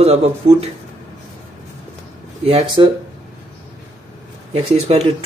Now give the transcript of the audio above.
अब put x equal to.